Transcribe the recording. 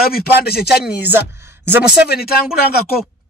Bipande kyekyanyiiza. Nze Museveni tangulangako.